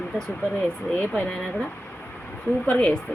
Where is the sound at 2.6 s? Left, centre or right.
Centre.